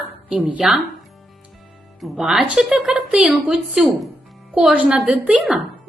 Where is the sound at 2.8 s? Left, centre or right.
Right.